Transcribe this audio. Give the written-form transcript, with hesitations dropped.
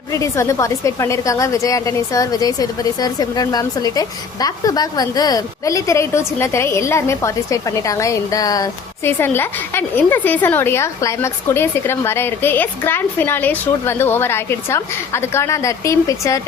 Celebrities வந்து participate பண்ணியிருக்காங்க. Vijay Antony sir, Vijay Sethupathi sir, Simran ma'am சொல்லிட்டு back to back வந்து வெள்ளித்திரை டு சின்ன திரை எல்லாருமே பார்ட்டிசிபேட் பண்ணிட்டாங்க இந்த சீசன்ல. அண்ட் இந்த சீசனோடைய கிளைமேக்ஸ் கூடிய சீக்கிரம் வர இருக்கு. S, grand finale shoot வந்து ஓவர் ஆகிடுச்சாம். அதுக்கான அந்த டீம் பிக்சர்,